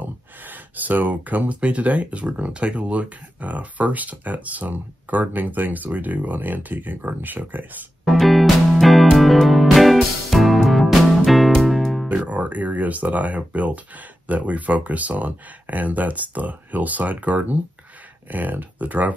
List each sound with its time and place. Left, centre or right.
0.0 s speech: right
8.0 s music: centre
12.1 s speech: right